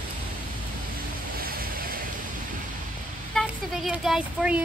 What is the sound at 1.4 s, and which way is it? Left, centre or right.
Waves, right.